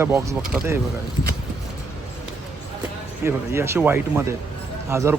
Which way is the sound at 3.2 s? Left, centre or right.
Centre.